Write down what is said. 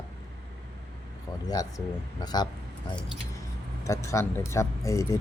ขออนุญาตซูมนะครับให้ ท่านได้ชับได้